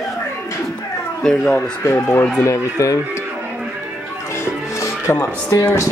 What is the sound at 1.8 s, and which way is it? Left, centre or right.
Speech, left.